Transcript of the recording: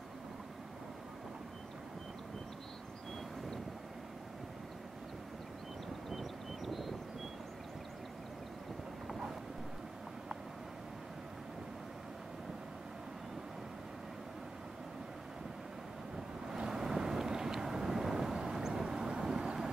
(no speech)